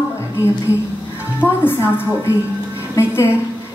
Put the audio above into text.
Ki ya phi. Poi tæ sñiawthooh phi. Neitæ,